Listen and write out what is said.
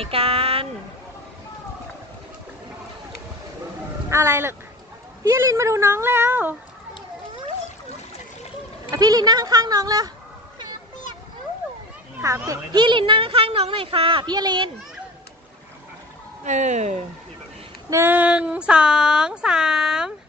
กัน เอาอะไรลูก พี่ลินมาดูน้องแล้ว อ่ะพี่ลินนั่งข้างๆน้องเลย ขาเปียกพี่ลินนั่งข้างๆน้องหน่อยค่ะ พี่ลิน เออ หนึ่งสองสาม